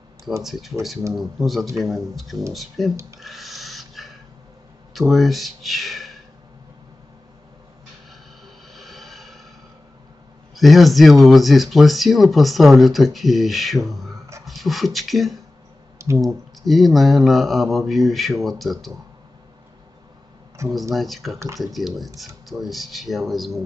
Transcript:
28 минут. Ну, за 2 минутки мы успеем. То есть я сделаю вот здесь пластины, поставлю такие еще фуфочки. Вот, и, наверное, обобью еще вот эту. Вы знаете, как это делается. То есть я возьму.